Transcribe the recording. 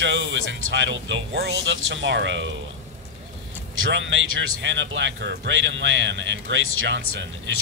Show is entitled The World of Tomorrow. Drum majors Hannah Blacker, Braden Lamb, and Grace Johnson is